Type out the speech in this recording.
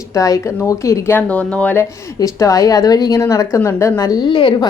ഇഷ്ടമായി, നോക്കിയിരിക്കാൻ തോന്നുന്ന പോലെ ഇഷ്ടമായി. അതുവഴി ഇങ്ങനെ നടക്കുന്നുണ്ട്. നല്ലൊരു.